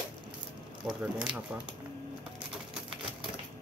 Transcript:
Ordernya apa.